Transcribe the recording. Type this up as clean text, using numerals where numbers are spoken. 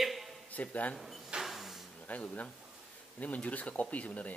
Sip kan? Makanya gue bilang ini menjurus ke kopi sebenarnya.